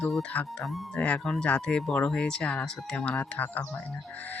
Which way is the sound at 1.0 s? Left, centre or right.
Centre.